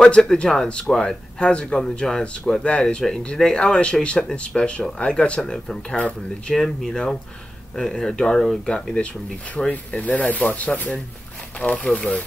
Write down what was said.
What's up, the John Squad? How's it going, the John Squad? That is right. And today I want to show you something special. I got something from Carol from the gym, you know. Her daughter got me this from Detroit, and then I bought something off of a